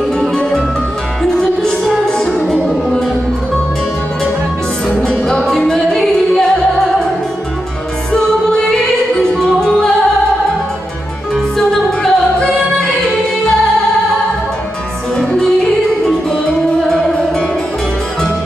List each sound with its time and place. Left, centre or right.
1.3 s music: centre
4.8 s music: centre
5.4 s music: centre
8.1 s music: centre
9.2 s opera: centre
11.5 s music: centre